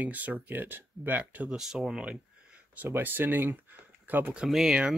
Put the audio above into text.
Circuit back to the solenoid. So by sending a couple commands.